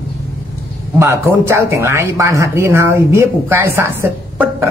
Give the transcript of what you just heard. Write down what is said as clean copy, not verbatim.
បើកូនចៅទាំងឡាយបានហាត់រៀនហើយ វាពូកែស័ក្តិសិទ្ធិពិត។